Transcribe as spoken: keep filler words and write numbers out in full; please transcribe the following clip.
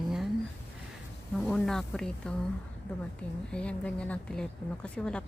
Ayan. Nung una ako rito dumating, ayan, ganyan ang telepono. Kasi wala.